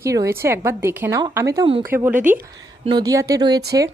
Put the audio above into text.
কি রয়েছে একবার দেখে নাও। আমি তো মুখে বলে দিই। নদিয়াতে রয়েছে।